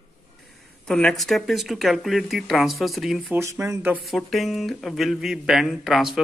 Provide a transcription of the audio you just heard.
The next step is to calculate the transverse reinforcement. The footing will be bent transverse.